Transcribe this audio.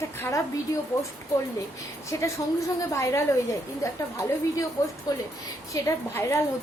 একটা খারাপ video post করলে সেটা সঙ্গে সঙ্গে ভাইরাল হয়ে যায়, কিন্তু একটা ভালো ভিডিও পোস্ট করলে সেটা ভাইরাল।